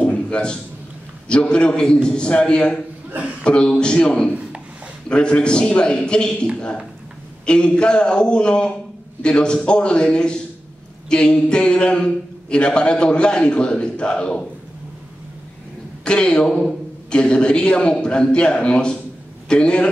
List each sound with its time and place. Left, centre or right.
0.0 s a sound: left
1.3 s a man's voice: centre
4.3 s a sound: right
5.0 s a man's voice: centre
7.4 s a man's voice: centre
16.0 s a man's voice: centre